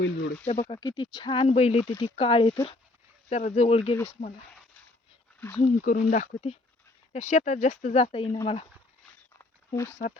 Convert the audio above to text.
ते बघा किती छान बैल येते ती काळे. तर जरा जवळ गेलेस मला झूम करून दाखवते. त्या शेतात जास्त जाता येईना मला ऊसात.